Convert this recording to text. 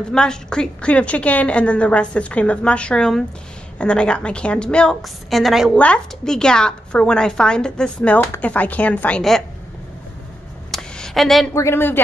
Cream of chicken, and then the rest is cream of mushroom. And then I got my canned milks, and then I left the gap for when I find this milk, if I can find it. And then we're going to move down.